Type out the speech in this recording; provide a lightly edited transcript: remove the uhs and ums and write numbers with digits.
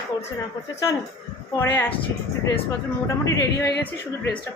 করছে না করছে। চলো পরে আসছি। ড্রেসপত্র মোটামুটি রেডি হয়ে গেছি, শুধু ড্রেসটা।